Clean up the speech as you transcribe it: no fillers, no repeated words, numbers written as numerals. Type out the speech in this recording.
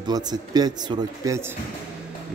25, 45.